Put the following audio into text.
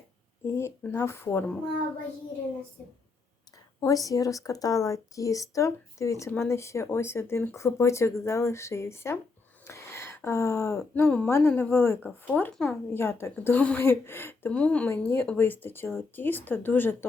І на форму. Ось я розкатала тісто. Дивіться, в мене ще ось один клубочок залишився. Ну, у мене невелика форма, я так думаю, тому мені вистачило тіста, дуже.